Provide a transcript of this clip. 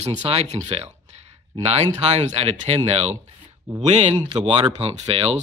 Inside can fail. 9 times out of 10 though, when the water pump fails,